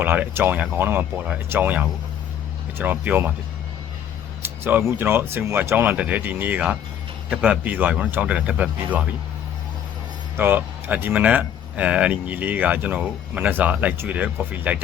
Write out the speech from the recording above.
လာတဲ့အကြောင်းအရာခေါင်းထဲမှာပေါ်လာတဲ့အကြောင်းအရာကိုကျွန်တော်ပြောမှာဖြစ်ဆိုတော့အခုကျွန်တော်စင်ကာပူကကျောင်းလာတက်တယ်ဒီနေ့ကတပတ်ပြီးသွားပြီပေါ့နော်ကျောင်းတက်တယ်တပတ်ပြီးသွားပြီ။တော့ဒီမနက်အဲဒီညီလေးကကျွန်တော်မနက်စာလိုက်ကျွေးတယ် coffee လိုက်။